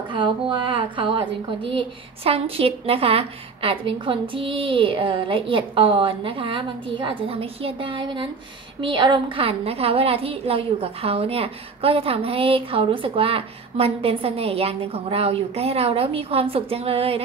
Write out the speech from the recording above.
เขาเพราะว่าเขาอาจจะเป็นคนที่ช่างคิดนะคะ อาจจะเป็นคนที่ละเอียดอ่อนนะคะ บางทีก็อาจจะทำให้เครียดได้เพราะนั้นมีอารมณ์ขันนะคะ เวลาที่เราอยู่กับเขาเนี่ยก็จะทำให้เขารู้สึกว่ามันเป็นเสน่ห์อย่างหนึ่งของเราอยู่ใกล้เราแล้วมีความสุขจังเลย